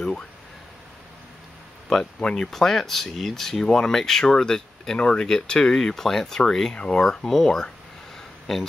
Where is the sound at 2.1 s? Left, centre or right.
Centre.